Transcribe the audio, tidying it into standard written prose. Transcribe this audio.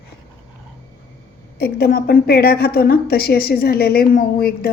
एकदम आपण पेढा खातो ना तशी अशी झालेले मऊ एकदम.